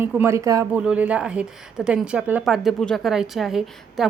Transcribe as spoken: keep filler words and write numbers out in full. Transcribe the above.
कुमारिका बोलवलेल्या आहेत, तर त्यांची आपल्याला पाद्यपूजा करायची आहे. त्या.